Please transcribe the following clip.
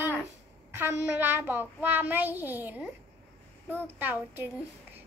คำลาบอกว่าไม่เห็น ลูกเต่าจึง